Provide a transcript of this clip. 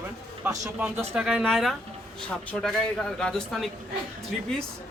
550 টাকায় নায়রা, 700 টাকায় Rajasthani three piece.